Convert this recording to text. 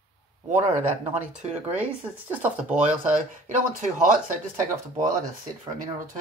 Water at about 92 degrees. It's just off the boil, so you don't want too hot, so just take it off the boil, let it sit for a minute or two.